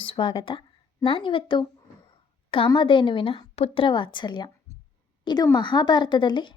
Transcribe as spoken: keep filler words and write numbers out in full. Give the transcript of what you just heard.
ಸ್ವಾಗತ. ನಾನಿವತ್ತು ಕಾಮಧೇನುವಿನ ಪುತ್ರ ವಾತ್ಸಲ್ಯ, ಇದು ಮಹಾಭಾರತದಲ್ಲಿ.